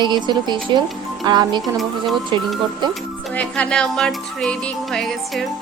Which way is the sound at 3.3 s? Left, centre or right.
Centre.